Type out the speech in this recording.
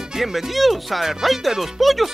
Bienvenidos a El Rey de los Pollos.